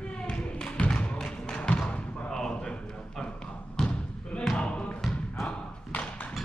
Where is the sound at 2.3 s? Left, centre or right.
Centre.